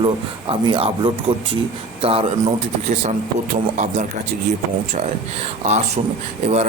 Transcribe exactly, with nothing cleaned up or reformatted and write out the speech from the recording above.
আমি আপলোড করছি তার নোটিফিকেশান প্রথম আপনার কাছে গিয়ে পৌঁছায়। আসুন এবার।